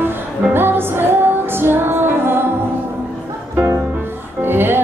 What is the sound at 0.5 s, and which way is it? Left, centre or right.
Music, right.